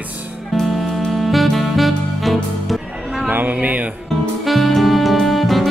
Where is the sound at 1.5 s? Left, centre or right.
Centre.